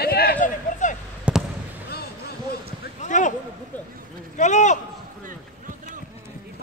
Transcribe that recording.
Скало! Скало!